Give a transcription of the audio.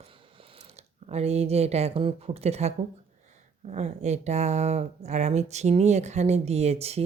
আর এই যে এটা এখন ফুটতে থাকুক। এটা আর আমি চিনি এখানে দিয়েছি।